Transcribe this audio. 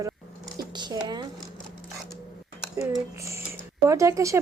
2, 3. Bu arada arkadaşlar.